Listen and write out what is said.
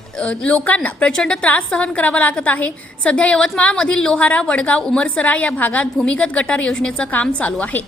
लोकांना प्रचंड त्रास सहन करावा लागत आहे. सध्या यवतमाळमधील लोहारा, वडगाव, उमरसरा या भागात भूमिगत गटार योजनेचं काम चालू आहे.